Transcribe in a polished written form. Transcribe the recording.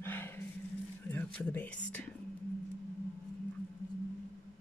We hope for the best.